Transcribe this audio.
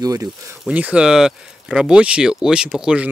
Говорил. У них рабочие очень похожи.